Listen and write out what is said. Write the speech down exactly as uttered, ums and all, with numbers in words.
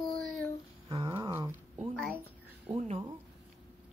Ah, uno. Uno.